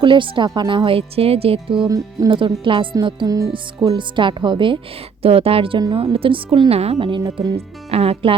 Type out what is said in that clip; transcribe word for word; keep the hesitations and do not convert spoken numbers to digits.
স্কুলের স্টাফ আনা হয়েছে, যেহেতু নতুন ক্লাস, নতুন স্কুল স্টার্ট হবে, তো তার জন্য। নতুন স্কুল না, মানে নতুন ক্লাস।